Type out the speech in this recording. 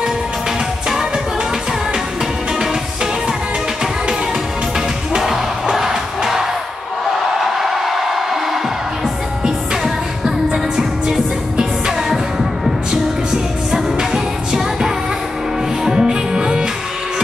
저 불꽃처럼 남김없이 사랑하면 바뀔 수 있어. 언제나 찾을 수 있어. 조금씩 선명해져가. 행복한.